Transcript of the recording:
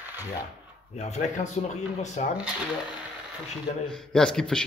Ja, vielleicht kannst du noch irgendwas sagen über verschiedene. Ja, es gibt verschiedene.